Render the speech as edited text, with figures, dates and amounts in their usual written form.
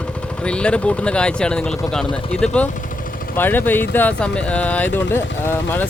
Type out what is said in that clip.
Driller പൂട്ടുന്ന കാഴ്ചയാണ് നിങ്ങളിപ്പോൾ കാണുന്നത്. ഇതിപ്പോൾ മഴ പെയ്ത സമയം ആയതുകൊണ്ട് മഴ.